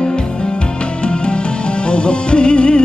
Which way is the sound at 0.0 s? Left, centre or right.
Left.